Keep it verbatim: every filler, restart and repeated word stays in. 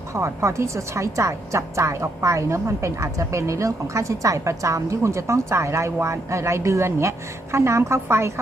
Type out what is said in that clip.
พอร์ตพอที่จะใช้จ่ายจับจ่ายออกไปเนอะมันเป็นอาจจะเป็นในเรื่องของค่าใช้จ่ายประจำที่คุณจะต้องจ่ายรายวันเอ่อรายเดือนเงี้ยค่าน้ำค่าไฟค่า